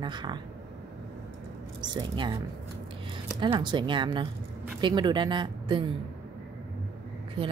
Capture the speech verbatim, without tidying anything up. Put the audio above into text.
นะคะ สวยงาม ด้านหลังสวยงามนะพลิกมาดูด้านหน้า ตึง คืออะไร